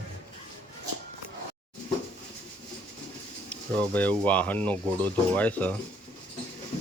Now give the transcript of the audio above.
તો ભાઈ, એવું વાહનનો ઘોડો ધોવાય છે.